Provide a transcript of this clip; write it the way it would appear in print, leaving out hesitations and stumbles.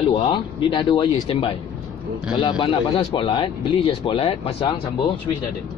Luar, dia dah ada wire standby. Kalau abang nak pasang spotlight, beli je spotlight, pasang, sambung, switch dah ada.